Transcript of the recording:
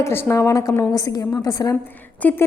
கிருஷ்ணா வணக்கம். நான் உங்கள் சுகியம்மா பேசுகிறேன். சித்திரை.